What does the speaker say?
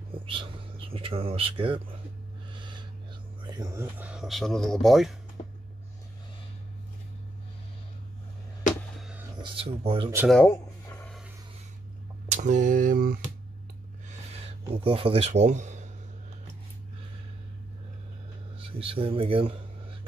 Oops, this one's trying to escape. Back in there. That's another little boy. That's two boys up to now. We'll go for this one. See, same again.